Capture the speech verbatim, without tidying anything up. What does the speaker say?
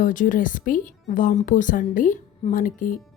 రోజు రెసిపీ వాంపూస్ అండి. మనకి.